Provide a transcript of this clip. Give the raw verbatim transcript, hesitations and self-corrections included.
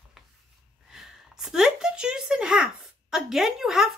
Split the juice in half. Again, you have